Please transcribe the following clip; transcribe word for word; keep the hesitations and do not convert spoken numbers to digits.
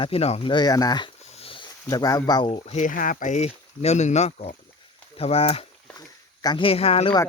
พี่น้องเลยอะนะ แบบว่าเว้าเฮฮาไปแนวหนึ่งเนาะก็ ถ้าว่า การเฮฮาหรือว่า